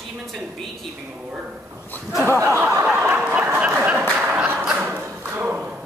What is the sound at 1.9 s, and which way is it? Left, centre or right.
Speech, left.